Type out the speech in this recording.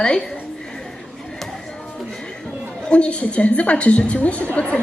Dalej. Uniesie cię. Zobaczysz, że cię uniesie, tylko.